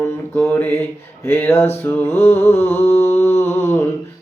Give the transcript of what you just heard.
করে হে রাসূল।